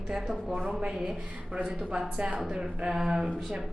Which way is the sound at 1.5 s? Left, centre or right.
Right.